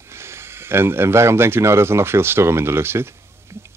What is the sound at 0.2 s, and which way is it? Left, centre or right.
Speech, right.